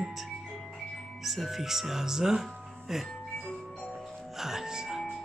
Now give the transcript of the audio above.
Se fixează. Așa.